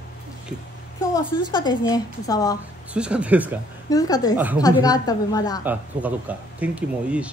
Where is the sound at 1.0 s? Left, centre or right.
Centre.